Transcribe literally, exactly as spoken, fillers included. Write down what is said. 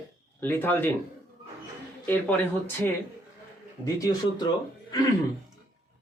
Lethal জিন। এরপরে হচ্ছে দ্বিতীয় সূত্র।